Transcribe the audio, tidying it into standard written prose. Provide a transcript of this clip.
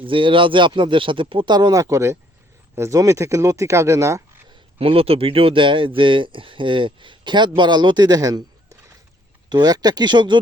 যে এরা যে আপনাদের সাথে প্রতারণা করে, জমি থেকে লতি কাটে না, মূলত ভিডিও দেয় যে ক্ষেত ভরা লতি দেখেন। তো একটা কৃষক যদি